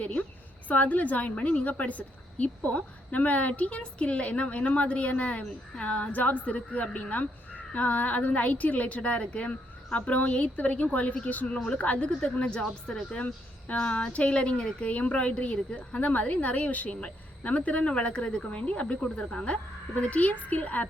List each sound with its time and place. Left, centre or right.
0.0 s a sound: left
0.7 s a woman's voice: left; by 13.2 s centre
13.2 s a woman's voice: left
20.0 s a woman's voice: left